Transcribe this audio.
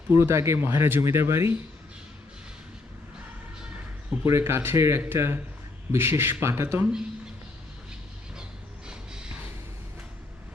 পুরো দাগে মহেড়া জমিদার বাড়ি, উপরে কাঠের একটা বিশেষ পাটাতন।